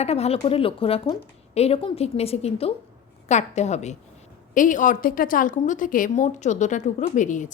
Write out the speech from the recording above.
এটা ভালো করে লক্ষ্য রাখুন, এইরকম থিকনেসে কিন্তু কাটতে হবে। এই অর্ধেকটা চাল কুমড়ো থেকে মোট 14টা টুকরো বেরিয়েছে।